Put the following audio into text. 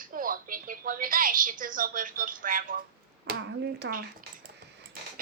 Кот, ти пам'ятаєш, що ти зробив тут level? А, ну так.